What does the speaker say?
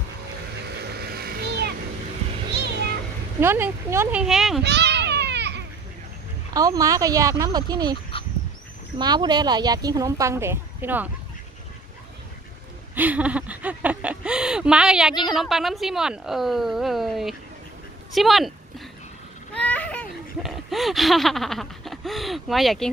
โยนโยนแห้งๆ เอาหมาก็อยากนำบัดที่นี่ หมาผู้ใดล่ะอยากกินขนมปังแต่พี่น้อง หมาก็อยากกินขนมปังนำซีมอน เอ้ย ซีมอน หมาอยากกิน